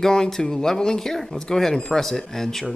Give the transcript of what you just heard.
Going to leveling here. Let's go ahead and press it, and sure